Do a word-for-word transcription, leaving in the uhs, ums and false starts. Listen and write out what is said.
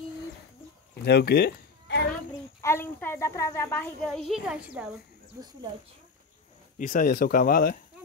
É o quê? Ela, ela em pé dá pra ver a barriga gigante dela, dos filhotes. Isso aí é seu cavalo, é?